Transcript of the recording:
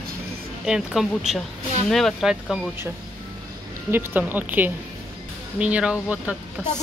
And kombucha. Yeah. Never tried kombucha. Lipton, okay. Mineral water.